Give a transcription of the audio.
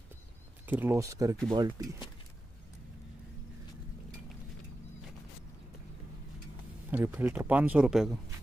किर्लोस्कर की बाल्टी। अरे फिल्टर 500 रुपये का।